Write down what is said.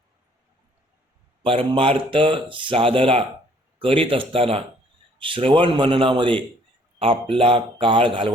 परमार्थ साधना करीत असताना श्रवण मननामध्ये आपला काळ घालवा.